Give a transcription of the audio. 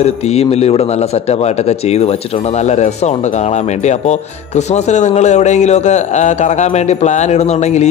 ഒരു തീമിൽ ഇവിടെ നല്ല സെറ്റപ്പായിട്ടൊക്കെ ചെയ്ത് വെച്ചിട്ടുണ്ട്. നല്ല രസമുണ്ട് കാണാൻ വേണ്ടി. അപ്പോൾ ക്രിസ്മസിന് നിങ്ങൾ എവിടെയെങ്കിലുമൊക്കെ കറങ്ങാൻ വേണ്ടി പ്ലാൻ ഇടുന്നുണ്ടെങ്കിൽ.